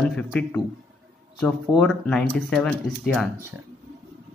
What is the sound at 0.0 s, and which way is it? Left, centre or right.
Speech, centre.